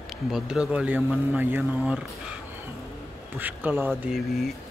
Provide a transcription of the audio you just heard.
Bhadrakali Amman, Ayyanar, Pushkala Devi.